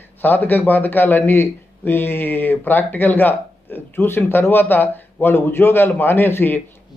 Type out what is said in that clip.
సాధక బాధకాలన్నీ ప్రాక్టికల్గా చూసిన తర్వాత వాళ్ళు ఉద్యోగాలు మానేసి.